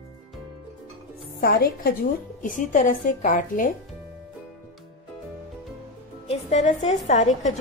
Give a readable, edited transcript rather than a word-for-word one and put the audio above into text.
सारे खजूर इसी तरह से काट लें। इस तरह से सारे खजूर।